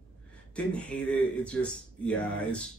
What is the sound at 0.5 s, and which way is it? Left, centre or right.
Speech, centre.